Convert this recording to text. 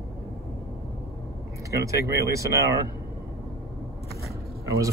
It's going to take me at least an hour. I was